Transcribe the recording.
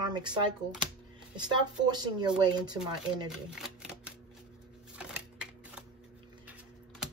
Karmic cycle. And stop forcing your way into my energy.